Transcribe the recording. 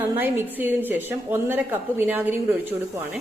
നന്നായി മിക്സ് ചെയ്തതിന് ശേഷം 1.5 കപ്പ് വിനാഗിരിയും കൂടി ഒഴിച്ചു കൊടുക്കുവാണ്.